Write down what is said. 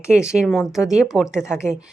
কেশির মধ্য দিয়ে পড়তে থাকে।